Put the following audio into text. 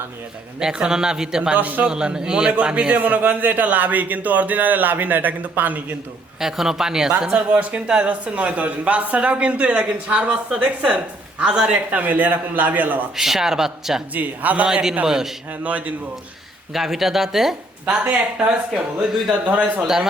পানি, দেখেন। এখনো নাভিতে পানি দর্শক মনে করবি যে মনে করেন যে এটা লাভই, কিন্তু অরিজিনাল লাভই না, এটা কিন্তু পানি কিন্তু। এখনো পানি আছে না? বাচ্চার বয়স কিন্তু আজ হচ্ছে 9-10 দিন। বাচ্চাটাও কিন্তু এরা কিন্তু ষাঁড় বাচ্চা দেখছেন, হাজারে একটা মেলে এরকম লাভিয়ালা বাচ্চা। ষাঁড় বাচ্চা। জি, হাজারে 9 দিন বয়স। একটা মেলে। হ্যাঁ, 9 দিন বয়স। গাভীটা দাঁতে? দাঁতে একটা হয়েছে কেবল, ওই দুই দাঁত ধরাই চলে। তার।